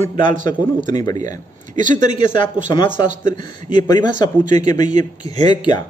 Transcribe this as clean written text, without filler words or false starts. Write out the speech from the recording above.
डाल सको ना उतनी बढ़िया है। इसी तरीके से आपको समाजशास्त्र ये परिभाषा पूछे कि भाई ये है क्या,